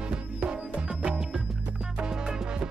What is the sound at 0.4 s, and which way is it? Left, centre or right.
Music, right.